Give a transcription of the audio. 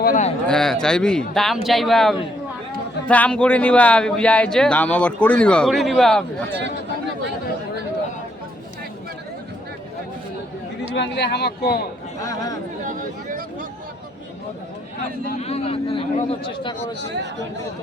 হ্যাঁ, চাইবি। দাম চাইবা হবে, দাম করে নিবা হবে, বুঝা গেছে? দাম আবার করে নিবা হবে। করে নিবা হবে। 30 ভাঙলে আমার কম। আমরা তো চেষ্টা করেছি।